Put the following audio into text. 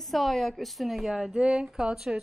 Sağ ayak üstüne geldi. Kalça.